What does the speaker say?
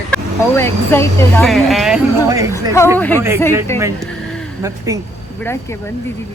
How excited? No excitement, nothing. ಬಿಡಕ್ಕೆ ಬಂದಿದ್ದೀವಿ.